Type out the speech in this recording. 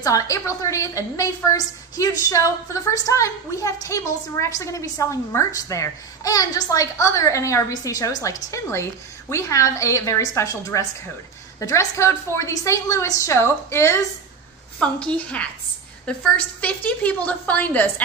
It's on April 30th and May 1st. Huge show. For the first time, we have tables and we're actually going to be selling merch there. And just like other NARBC shows like Tinley, we have a very special dress code. The dress code for the St. Louis show is funky hats. The first 50 people to find us